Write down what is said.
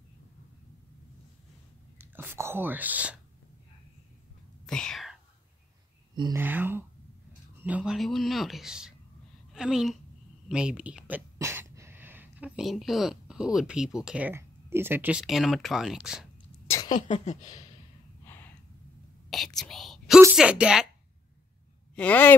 Of course. There. Now, nobody will notice. I mean, maybe, but I mean, who would people care? These are just animatronics. It's me. Who said that? Hey.